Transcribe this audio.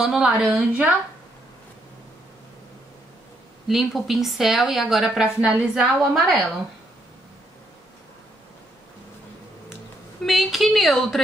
No laranja. Limpo o pincel e agora pra finalizar o amarelo. Make neutra,